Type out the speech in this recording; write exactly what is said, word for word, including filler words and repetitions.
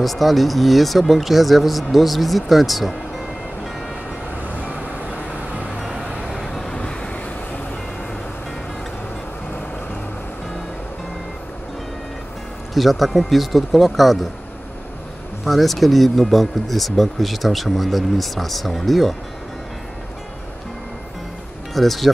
Está ali. E esse é o banco de reservas dos visitantes, ó. Que já está com o piso todo colocado. Parece que ali no banco, esse banco que a gente estava chamando da administração ali, ó. Parece que já